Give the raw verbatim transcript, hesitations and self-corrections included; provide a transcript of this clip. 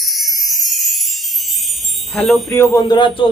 Hello প্রিয় বন্ধুরা।